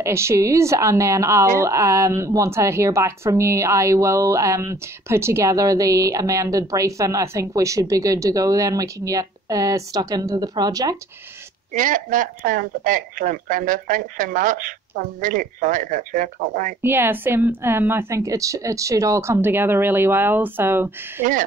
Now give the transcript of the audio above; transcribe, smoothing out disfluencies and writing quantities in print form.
Issues, and then I'll once I hear back from you, I will put together the amended brief, and I think we should be good to go. Then we can get stuck into the project. Yeah, that sounds excellent, Brenda. Thanks so much. I'm really excited, actually. I can't wait. Yeah, same. I think it should all come together really well. So Yeah.